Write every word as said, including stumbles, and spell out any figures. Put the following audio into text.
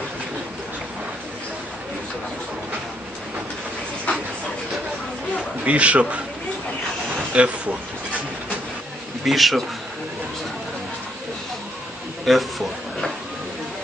Bishop F four. Bishop F four.